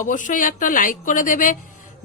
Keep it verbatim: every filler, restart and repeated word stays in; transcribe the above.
অবশ্যই একটা লাইক করে দেবে।